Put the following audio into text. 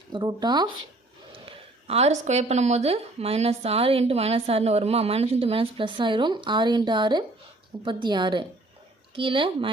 Root of ஆறு square பண்ணும்போது minus ஆறு இன்ட்டு மைனஸ் ஆறுன்னு வருமா? Minus into minus plus ஆயிரும். ஆறு இன்ட்டு ஆறு 36. கீழே.